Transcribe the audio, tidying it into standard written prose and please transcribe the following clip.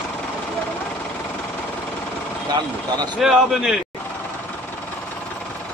টানবো, টানা। সে হবে না।